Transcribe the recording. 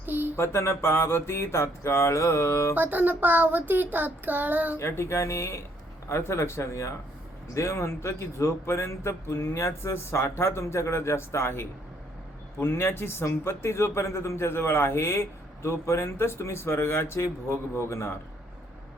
पतन पावती तात्काळ. पतन पावती तात्काळ. या ठिकाणी अर्थ लक्षात घ्या. देव म्हणतो की जोपर्यंत पुण्याचं साठा तुमच्याकडे जास्त आहे, पुण्याची संपत्ती जोपर्यंत तुमच्याजवळ आहे, तोपर्यंतच तुम्ही स्वर्गाचे भोग भोगणार.